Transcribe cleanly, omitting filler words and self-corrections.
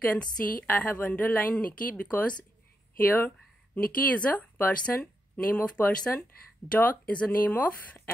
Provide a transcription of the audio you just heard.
Can see I have underlined Nicky because here Nicky is a person, name of person, dog is a name of.